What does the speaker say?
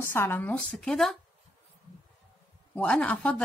على النص كده، وأنا أفضل.